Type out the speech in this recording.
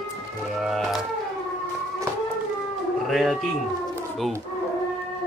Wah. Rail King. Go.